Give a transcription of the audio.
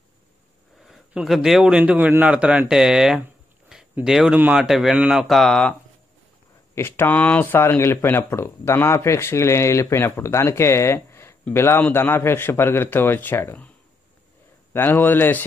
ఇంకా దేవుడు ఎందుకు విన్నాడతాడంటే, దేవుడి మాట వినక ఇష్టానుసారం వెళ్ళిపోయినప్పుడు, ధనాపేక్ష వెళ్ళిపోయినప్పుడు, దానికే బిలాము ధనాపేక్ష పరిగెడుతూ వచ్చాడు. దానికి వదిలేసి.